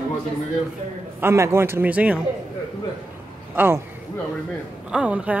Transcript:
I'm not going to the museum. Oh. We already been. Oh, okay.